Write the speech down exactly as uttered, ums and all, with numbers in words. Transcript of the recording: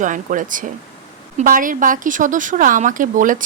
Join করেছে। বাড়ির বাকি সদস্যরা আমাকে বলেছে।